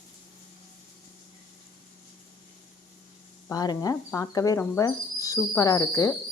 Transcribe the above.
பாருங்கள், பார்க்கவே ரொம்ப சூப்பராக இருக்குது.